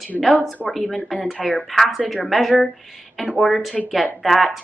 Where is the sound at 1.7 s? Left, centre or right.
Centre.